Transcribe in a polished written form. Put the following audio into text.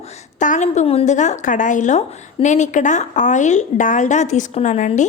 తాలింపు ముందుగా కడాయిలో నేను ఇక్కడ ఆయిల్ డాల్డా తీసుకున్నానండి.